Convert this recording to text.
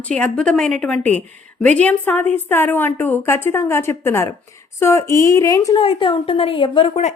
అద్భుతమైనటువంటి విజయం సాధిస్తారు అంటూ ఖచ్చితంగా చెప్తున్నారు. సో ఈ రేంజ్లో అయితే ఉంటుందని ఎవ్వరు కూడా.